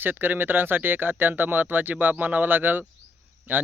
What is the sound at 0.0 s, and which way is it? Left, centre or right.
Speech, right.